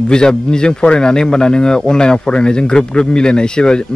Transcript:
बिजाबनिजों फरायनानै होमबाना नोङो अनलाइनाव फरायनायजों ग्रोब ग्रोब मिलायनाय एसे।